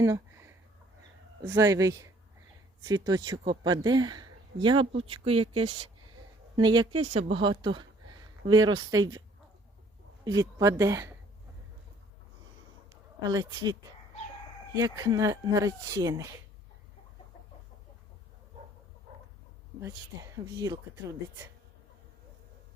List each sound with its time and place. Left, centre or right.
0.0 s a sound: centre
1.5 s speech: centre
6.6 s speech: centre
6.9 s speech: right
7.2 s speech: right
10.6 s speech: centre
13.2 s speech: centre
19.8 s speech: centre